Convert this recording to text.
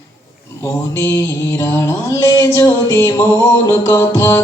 মনের আড়ালে যদি মন কথা।